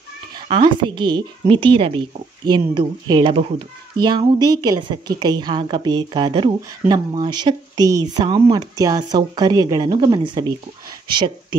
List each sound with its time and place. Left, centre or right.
0.7 s a woman's voice: centre